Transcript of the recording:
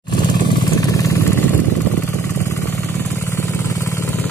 (no speech)